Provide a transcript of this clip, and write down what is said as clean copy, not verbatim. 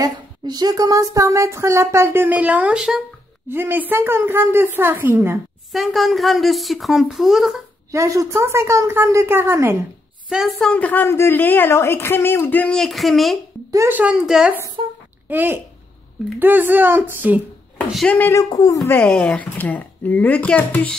Je commence par mettre la pâte de mélange. Je mets 50 g de farine, 50 g de sucre en poudre. J'ajoute 150 g de caramel, 500 g de lait, alors écrémé ou demi-écrémé, 2 jaunes d'œufs et 2 œufs entiers. Je mets le couvercle, le capuchon.